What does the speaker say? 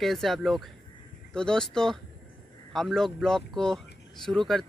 कैसे आप लोग? तो दोस्तों हम लोग ब्लॉग को शुरू करते।